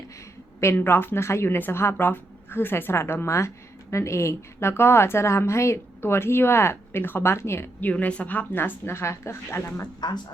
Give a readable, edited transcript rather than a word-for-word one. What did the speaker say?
เป็นรอฟนะคะ อยู่ในสภาพรอฟคือใส่สระดอมมะนั่นเอง แล้วก็จะทำให้ตัวที่ว่าเป็นคอบัตเนี่ยอยู่ในสภาพนัสนะคะ ก็คืออาลามัต